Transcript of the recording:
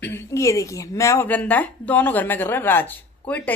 ये देखिए, मैं और वृंदा दोनों घर में कर रहे हैं राज, कोई।